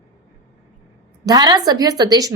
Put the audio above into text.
ધારાસભ્ય સતીશ.